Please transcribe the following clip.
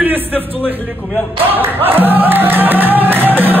استفدتوا الله يخليكم. يلا.